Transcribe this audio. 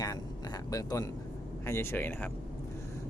งานนะฮะเบื้องต้นให้เฉยๆนะครับ